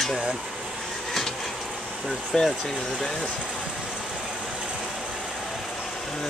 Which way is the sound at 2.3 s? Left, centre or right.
Centre.